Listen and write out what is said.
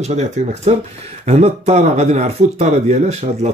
غادي يعطينا أكثر. هنا الطاره غادي نعرفوا الطاره ديالاش هاد.